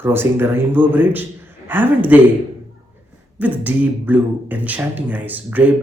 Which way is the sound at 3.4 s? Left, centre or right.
Centre.